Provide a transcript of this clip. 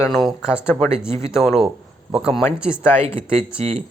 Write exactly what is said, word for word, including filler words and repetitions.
కష్టపడి జీవితంలో ఒక మంచి స్థాయికి తెచ్చి.